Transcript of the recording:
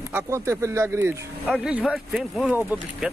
Há quanto tempo ele lhe agride? Agride faz tempo, um roubou bicicleta.